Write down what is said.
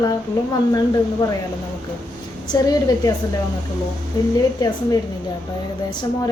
കളറിലും വന്നിട്ടുണ്ട് എന്ന് പറയാമല്ലോ നമുക്ക്. ചെറിയൊരു വ്യത്യാസമല്ലേ വന്നിട്ടുള്ളൂ, വലിയ വ്യത്യാസം വരുന്നില്ല കേട്ടോ. ഏകദേശം.